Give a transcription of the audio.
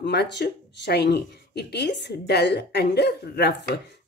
much shiny. It is dull and rough.